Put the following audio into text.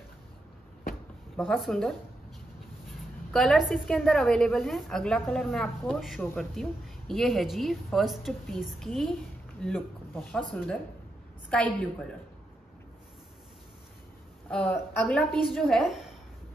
बहुत सुंदर कलर्स इसके अंदर अवेलेबल हैं। अगला कलर मैं आपको शो करती हूँ। ये है जी फर्स्ट पीस की लुक, बहुत सुंदर sky blue colour. अगला पीस जो है।